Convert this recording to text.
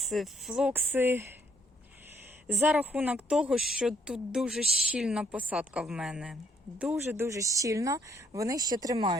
Флокси за рахунок того, що тут дуже щільна посадка в мене. Дуже-дуже щільна, вони ще тримають.